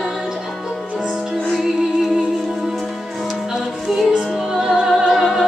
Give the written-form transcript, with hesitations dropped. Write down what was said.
At the mystery of his words.